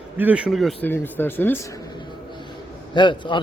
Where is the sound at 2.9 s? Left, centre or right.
Left.